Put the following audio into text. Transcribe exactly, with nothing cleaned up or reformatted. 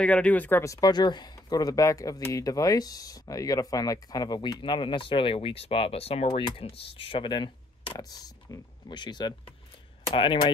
All you gotta do is grab a spudger, go to the back of the device. Uh, you gotta find like kind of a weak, not necessarily a weak spot, but somewhere where you can shove it in. That's what she said. Uh, anyway,